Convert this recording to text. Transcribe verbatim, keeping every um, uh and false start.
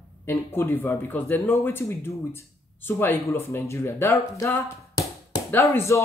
and Cote d'Ivoire, because they know what we do with Super Eagle of Nigeria. That that that result.